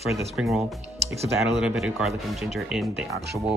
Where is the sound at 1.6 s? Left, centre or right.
Centre.